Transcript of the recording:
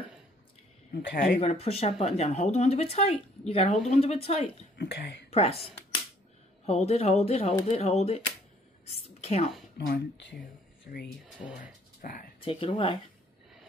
Okay. And you're going to push that button down. Hold on to it tight. You got to hold on to it tight. Okay. Press. Hold it, hold it, hold it, hold it. Count. 1, 2, 3, 4, 5. Take it away.